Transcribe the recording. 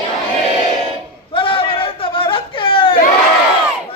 Bharat Bharat K.